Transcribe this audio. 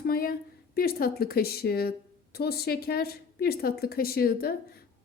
Maya, 1 tatlı kaşığı toz şeker, 1 tatlı kaşığı da